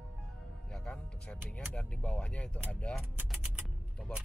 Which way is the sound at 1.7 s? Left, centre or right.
Left.